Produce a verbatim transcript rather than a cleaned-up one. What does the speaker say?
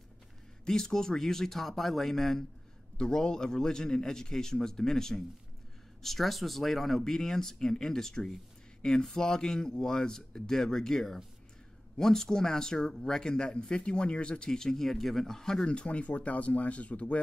These schools were usually taught by laymen. The role of religion in education was diminishing. Stress was laid on obedience and industry, and flogging was de rigueur. One schoolmaster reckoned that in fifty-one years of teaching he had given a hundred twenty-four thousand lashes with a whip.